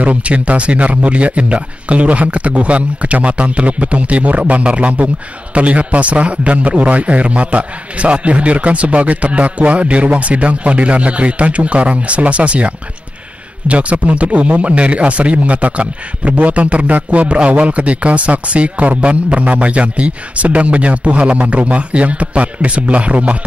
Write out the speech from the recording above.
Rum Cinta Sinar Mulia Indah, Kelurahan Keteguhan, Kecamatan Teluk Betung Timur, Bandar Lampung, terlihat pasrah dan berurai air mata saat dihadirkan sebagai terdakwa di ruang sidang Pengadilan Negeri Tanjung Karang Selasa siang. Jaksa Penuntut Umum Nelly Asri mengatakan perbuatan terdakwa berawal ketika saksi korban bernama Yanti sedang menyapu halaman rumah yang tepat di sebelah rumah.